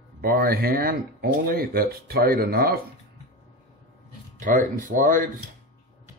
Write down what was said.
By hand only, that's tight enough. Tighten slides.